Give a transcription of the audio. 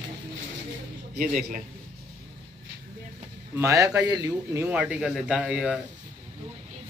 ये देख लें, माया का ये न्यू आर्टिकल है।